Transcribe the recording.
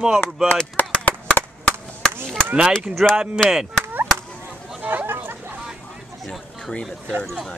Over, bud. Now you can drive him in. You know, Kareem at third is not.